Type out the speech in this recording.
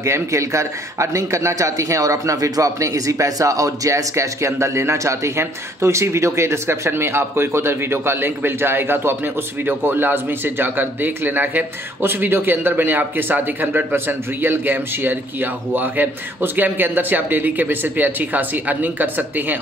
Game खेलकर earning करना चाहती हैं और अपना विड्रॉ अपने इजी पैसा और जैज़ कैश के अंदर लेना चाहते हैं तो इसी वीडियो के डिस्क्रिप्शन में आपको एक उधर वीडियो का लिंक मिल जाएगा, तो आपने उस वीडियो को लाजमी से जाकर देख लेना है। उस वीडियो के अंदर मैंने आपके साथ एक 100% real game share किया हुआ है। उस गेम के अंदर से आप डेली के बेसिस पे अच्छी खासी अर्निंग कर सकते हैं।